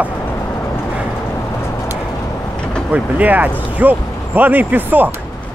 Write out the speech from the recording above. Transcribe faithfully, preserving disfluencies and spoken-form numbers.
Ой, блядь, ёбаный песок!